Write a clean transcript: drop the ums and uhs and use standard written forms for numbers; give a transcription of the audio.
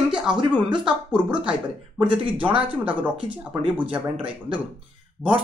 ଏମିତି ଆହୁରି ବି ୱିଣ୍ଡୋଜ୍ ତା ପୂର୍ବରୁ ଥାଇପାରେ, ବଟ୍ ଯେତିକି ଜଣା ଅଛି ମୁଁ ତାକୁ ରଖିଛି, ଆପଣ ଟିକେ ବୁଝିବା ପାଇଁ ଟ୍ରାଏ କରନ୍ତୁ। ଦେଖନ୍ତୁ।